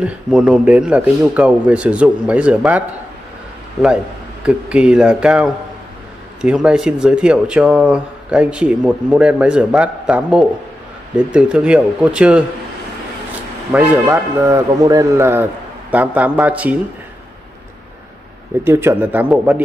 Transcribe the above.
Mùa nồm đến là cái nhu cầu về sử dụng máy rửa bát lại cực kỳ là cao. Thì hôm nay xin giới thiệu cho các anh chị một model máy rửa bát 8 bộ đến từ thương hiệu Kocher. Máy rửa bát có model là 8839 với tiêu chuẩn là 8 bộ bát đĩa.